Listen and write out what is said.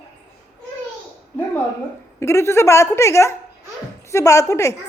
नाही मारलं. गिरू, तुझं बाळ कुठे आहे ग? तुझं बाळ कुठे?